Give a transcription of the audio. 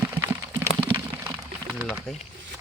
Ang laki.